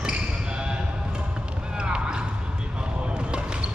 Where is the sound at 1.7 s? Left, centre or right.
Right.